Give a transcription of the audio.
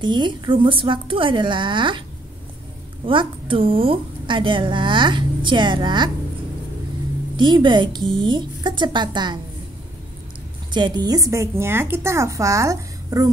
Rumus waktu adalah jarak dibagi kecepatan. Jadi sebaiknya kita hafal.